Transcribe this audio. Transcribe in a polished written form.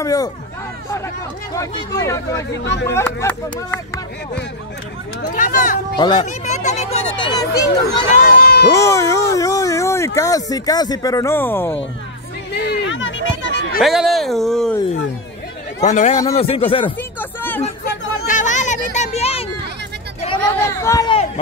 Cambio. Hola. A mí métame cuando tengan 5 goles. Uy, uy, uy, uy, casi, casi, pero no. Pégale. Uy. Cuando vengan ganando 5-0. 5-0. Cabal, a mí también. Queremos ver goles.